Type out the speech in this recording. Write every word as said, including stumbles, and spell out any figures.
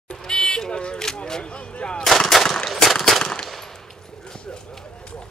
现在世界上唯一一家。